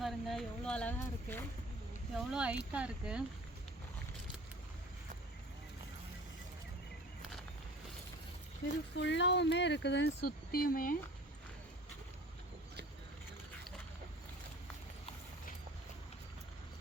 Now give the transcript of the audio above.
பாருங்க எவ்வளோ அழகாக இருக்குது, எவ்வளோ ஹைட்டாக இருக்குது. இது ஃபுல்லாகவுமே இருக்குது, சுற்றியுமே.